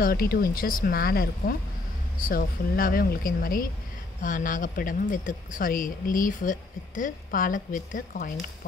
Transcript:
32 inches மேலே இருக்கும். So ஃபுல்லாகவே உங்களுக்கு இந்த மாதிரி நாகப்படம் with, sorry, leaf with palak with coin.